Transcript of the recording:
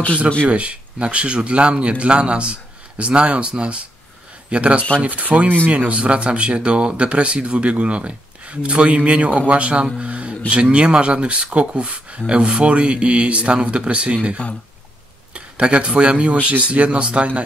Ty zrobiłeś na krzyżu dla mnie, dla nas, znając nas. Ja teraz, Panie, w Twoim imieniu zwracam się do depresji dwubiegunowej. W Twoim imieniu ogłaszam, że nie ma żadnych skoków euforii i stanów depresyjnych. Tak jak Twoja miłość jest jednostajna.